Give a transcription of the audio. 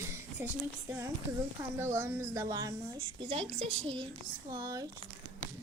Seçmek istemiyorum. Kızıl pandalarımız da varmış. Güzel güzel şeylerimiz var.